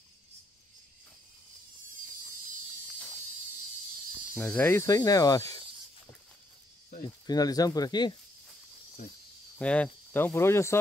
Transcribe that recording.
Mas é isso aí, né, eu acho. Finalizamos por aqui? Sim. É, então por hoje é só.